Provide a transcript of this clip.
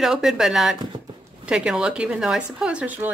Open, but not taking a look, even though I suppose there's really